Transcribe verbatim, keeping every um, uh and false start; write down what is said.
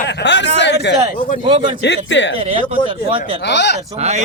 અડસઠ. ઓગણસિત્તેર, સિત્તેર, એકોતેર, બોતેર, તોતેર, ચુમ્મોતેર.